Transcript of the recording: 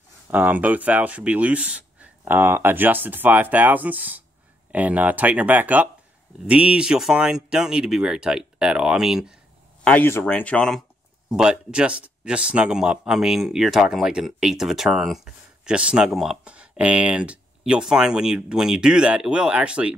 Both valves should be loose. Adjust it to 5 thousandths and tighten her back up. These you'll find don't need to be very tight at all. I mean, I use a wrench on them, but just snug them up. I mean, you're talking like an eighth of a turn. Just snug them up. And you'll find when you do that, it will actually,